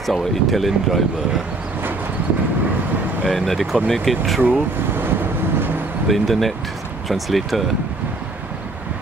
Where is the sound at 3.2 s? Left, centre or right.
Centre.